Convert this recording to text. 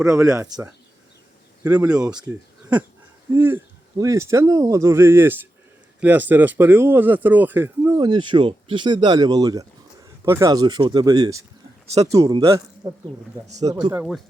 Управляться. Кремльовський. І листя, ну от вже є клястероспоріоза трохи. Ну нічого. Пішли далі, Володя. Показуй, що у тебе є. Сатурн, да? Сатурн, да. Ось.